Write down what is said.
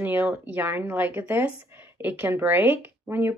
Chenille yarn like this. It can break when you